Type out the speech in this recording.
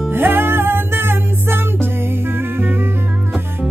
And then someday.